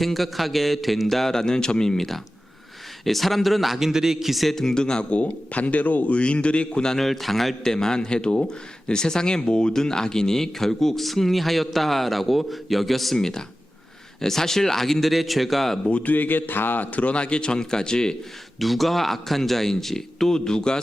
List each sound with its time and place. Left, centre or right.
0.0 s speech: centre
1.1 s speech: centre
4.5 s a man's voice: centre
5.1 s speech: left
6.1 s a man's voice: left
6.9 s speech: centre
7.6 s speech: centre
13.1 s speech: centre
15.9 s speech: left
16.1 s a man's voice: left; by 18.2 s centre
18.6 s speech: centre